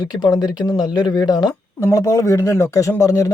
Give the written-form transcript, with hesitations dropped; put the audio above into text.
ഒതുക്കി പണിതിരിക്കുന്ന നല്ലൊരു വീടാണ്. നമ്മളിപ്പോൾ വീടിന്റെ ലൊക്കേഷൻ പറഞ്ഞിരുന്നത്.